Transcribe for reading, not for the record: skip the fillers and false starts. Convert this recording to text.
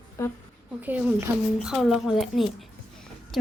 ปั๊บโอเคผมทำเข้าล็อกมาแล้วนี่